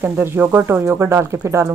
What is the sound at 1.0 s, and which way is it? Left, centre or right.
Speech, right.